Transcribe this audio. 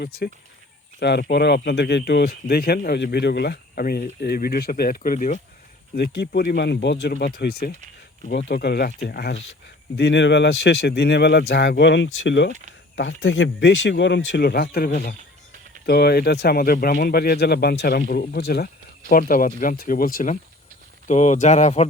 করছি। তারপরেও আপনাদেরকে একটু দেখেন ওই যে ভিডিওগুলো আমি এই ভিডিওর সাথে অ্যাড করে দিও যে কি পরিমাণ বজ্রপাত হয়েছে গতকাল রাতে। আর দিনের বেলা শেষে দিনের বেলা যা গরম ছিল তার থেকে বেশি গরম ছিল রাতের বেলা। তো এটা হচ্ছে আমাদের ব্রাহ্মণবাড়িয়া জেলা বাঞ্ছারামপুর উপজেলা ফরদাবাদ গ্রাম থেকে বলছিলাম। তো যারা।